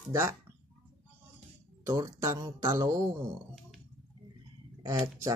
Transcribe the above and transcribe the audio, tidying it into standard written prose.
Isda, tortang talong, at